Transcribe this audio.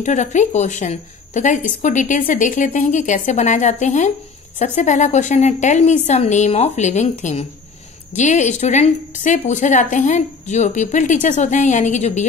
Introductory question. तो guys इसको detail से देख लेते हैं कि कैसे बनाए जाते हैं। सबसे पहला क्वेश्चन है, tell me some name of living thing. ये स्टूडेंट से पूछे जाते हैं जो प्यूपिल टीचर्स होते हैं, यानी कि जो बीएड।